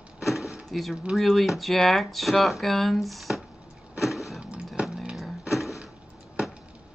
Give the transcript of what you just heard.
These really jacked shotguns. That one down there.